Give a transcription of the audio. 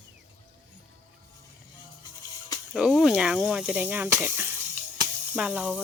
โอ้หญ้างัวจะได้งามแท้ บ้านเรา